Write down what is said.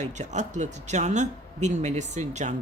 Atlatacağını bilmelisin can.